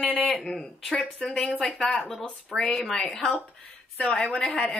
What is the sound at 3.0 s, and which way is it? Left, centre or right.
Speech, centre.